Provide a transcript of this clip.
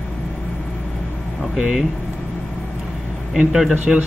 Okay. Enter the sales.